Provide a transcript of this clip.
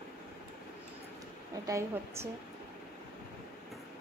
এটাই হচ্ছে।